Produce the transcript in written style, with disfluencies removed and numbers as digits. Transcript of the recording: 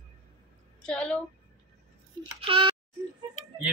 चलो। ये।